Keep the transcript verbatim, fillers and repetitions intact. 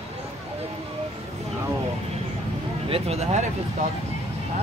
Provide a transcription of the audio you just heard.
Ja. Du vet vad det här är för stad?